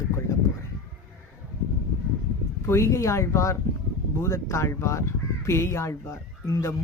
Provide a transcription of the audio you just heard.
கொள்ள போகிறேன். பொய்கையாழ்வார், பூதத்தாழ்வார், பேயாழ்வார் இந்த